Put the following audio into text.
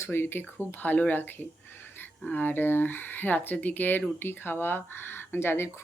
শরীরকে খুব ভালো রাখে। আর রাত্রের দিকে রুটি খাওয়া যাদের।